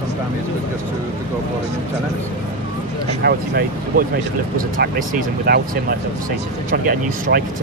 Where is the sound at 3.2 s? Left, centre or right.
Right.